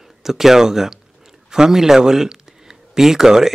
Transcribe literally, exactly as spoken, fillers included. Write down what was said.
तो क्या होगा? Fermi level peak और।